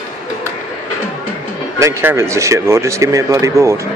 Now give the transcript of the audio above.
I don't care if it's a shit board, just give me a bloody board.